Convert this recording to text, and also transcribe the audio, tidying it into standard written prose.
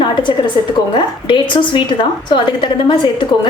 நாட்டு சக்கரை சேர்த்துக்கோங்க. டேட்ஸும் ஸ்வீட்டு தான், ஸோ அதுக்கு தகுந்த மாதிரி சேர்த்துக்கோங்க.